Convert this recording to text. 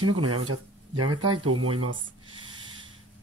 抜くのやめたいと思います。